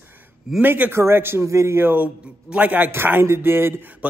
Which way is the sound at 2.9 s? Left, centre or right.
Right.